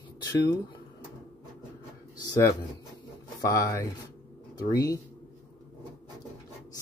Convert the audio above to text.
2, 7, 5, 3.